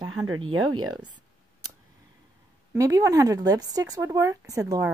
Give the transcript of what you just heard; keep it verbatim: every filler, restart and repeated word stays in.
A hundred yo-yos. Maybe one hundred lipsticks would work, said Laura.